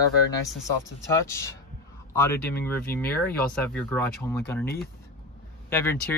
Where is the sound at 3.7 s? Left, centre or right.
Centre.